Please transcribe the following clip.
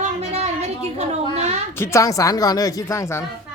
ไม่ได้ ไม่ได้กินขนมนะ คิดสร้างสรรค์ก่อนเออคิดสร้างสรรค์